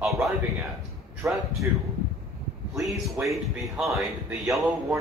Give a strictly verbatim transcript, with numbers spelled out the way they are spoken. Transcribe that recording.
Arriving at track two. Please wait behind the yellow warning.